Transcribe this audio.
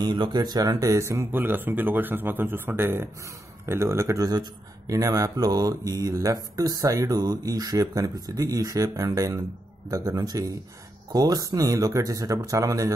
Locate చేయాలంటే సింపుల్గా simple locations మొత్తం చూసుకుంటే లొకేట్ చేసేయచ్చు. ఇండియా మ్యాప్లో ఈ లెఫ్ట్ సైడ్ ఈ షేప్ కనిపిస్తుంది. ఈ షేప్ ఎండ్ అయిన దగ్గర నుంచి కోస్ట్ని లొకేట్ చేసేటప్పుడు చాలామంది ఏం